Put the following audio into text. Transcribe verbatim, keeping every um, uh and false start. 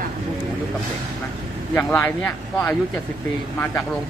ผู้สูงอายุกับเด็กนะอย่างรายเนี้ยก็อายุ เจ็ดสิบ ปีมาจากโรง